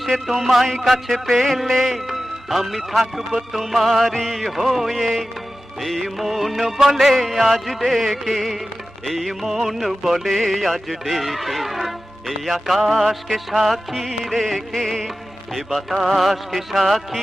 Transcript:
সে তোমায় কাছে পেলে আমি থাকবো তোমারই হয়ে। এই মন বলে আজ ডেকে, এই মন বলে আজ ডেকে, এই আকাশকে সাক্ষী রেখে, এ বাতাসকে সাক্ষী।